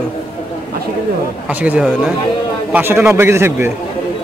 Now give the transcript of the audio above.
80 KG হবে। 80 KG হবে না? 590 কেজি থাকবে।